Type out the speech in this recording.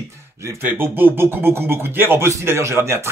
J'ai fait beaucoup, beaucoup, beaucoup, beaucoup de guerres. En Bosnie, d'ailleurs, j'ai ramené un très